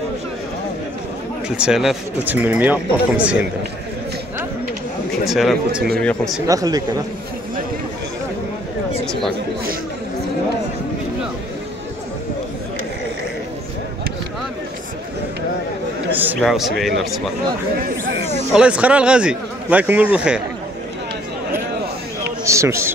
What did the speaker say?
3850 درهم، 3850. اخليك أنا تبارك الله. 77,000 تبارك الله. الله يسخرها الغازي، الله يكمل بالخير. الشمس.